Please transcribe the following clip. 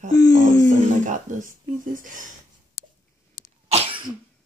All of a sudden I got the sneezes.